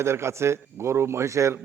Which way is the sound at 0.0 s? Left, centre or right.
Right.